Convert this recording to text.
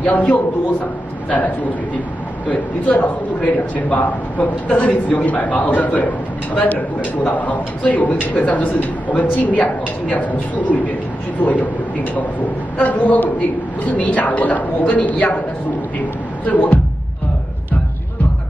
要用多少再来做决定。对，你最好速度可以2800，但是你只用180，哦，这样最好，但可能不可能做到，然后，所以我们基本上就是我们尽量从速度里面去做一个稳定的动作。那如何稳定？不是你打我打，我跟你一样的，那就是稳定。所以我打2、3，你会马上。